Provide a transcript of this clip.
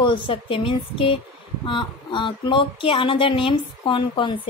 बोल सकते हैं, मीन्स के क्लॉक के अनदर नेम्स कौन कौन से।